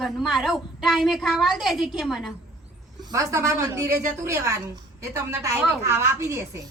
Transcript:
ઘરનું મારો ટાઈમે ખાવા આલ દેજે કે મને. બસ તમારે મંદિરે જતું રહેવાનું, એ તમને ટાઈમે ખાવા આપી દેશે.